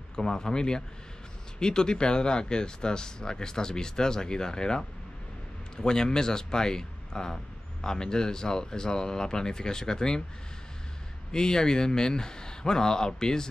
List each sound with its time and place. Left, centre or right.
0.1 s speech: centre
11.3 s speech: centre